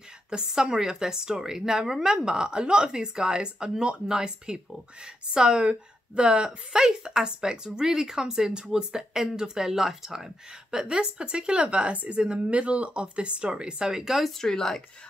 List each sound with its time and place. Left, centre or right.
0.4 s a woman's voice: centre
5.6 s a woman's voice: right
11.6 s speech: right
14.4 s speech: centre